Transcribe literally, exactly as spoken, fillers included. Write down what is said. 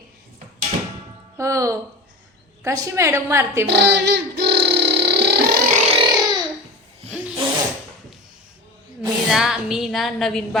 हो, कशी मॅडम मारते मग. मी ना मी ना नवीन.